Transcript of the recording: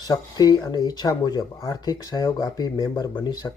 શક્તિ અને ઈચ્છા મુજબ આર્થિક સહયોગ આપી મેમ્બર બની શકે.